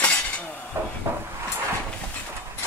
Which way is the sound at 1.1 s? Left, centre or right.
Right.